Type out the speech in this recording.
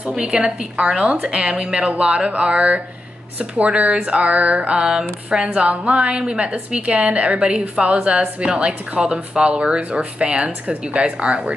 Weekend at the Arnold, and we met a lot of our supporters, our friends online. We met this weekend. Everybody who follows us, we don't like to call them followers or fans because you guys aren't. We're